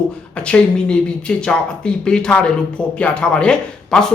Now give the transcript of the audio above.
အချိန်မီနေပြီဖြစ်ကြောင်းအသိပေးထားတယ်လို့ဖော်ပြထားပါတယ်။ဘာ